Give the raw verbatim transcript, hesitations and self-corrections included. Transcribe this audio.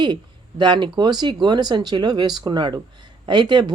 దాన్ని కోసి గోనె సంచిలో వేసుకున్నాడు. అయితే.